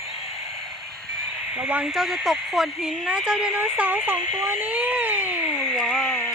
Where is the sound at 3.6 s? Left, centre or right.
Right.